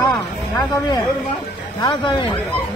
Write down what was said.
స్వామి.